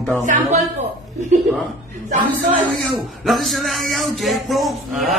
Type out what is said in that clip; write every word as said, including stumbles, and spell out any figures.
Sample po. Ha? Laki sa layaw! Laki sa layaw, Jeffro! Ah.